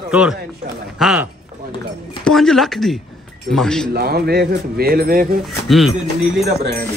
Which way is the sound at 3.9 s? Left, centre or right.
Right.